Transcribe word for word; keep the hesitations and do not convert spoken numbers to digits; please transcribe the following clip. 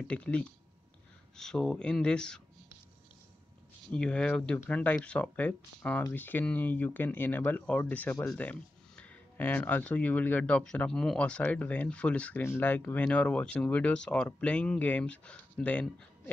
Automatically. So in this you have different types of app uh, which can you can enable or disable them, and also you will get the option of move aside when full screen, like when you are watching videos or playing games, then.